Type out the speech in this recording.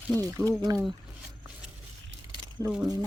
นี่อีกลูกหนึ่ง ลูกนี้